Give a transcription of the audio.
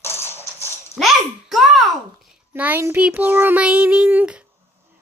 Let's go! 9 people remaining.